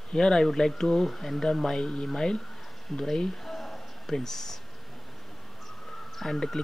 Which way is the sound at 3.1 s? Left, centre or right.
Centre.